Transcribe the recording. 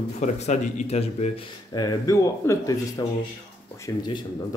Buforek wsadzić i też by było, ale tutaj zostało 80, no.